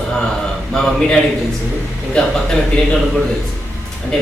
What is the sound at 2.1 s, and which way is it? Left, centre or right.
Speech, centre.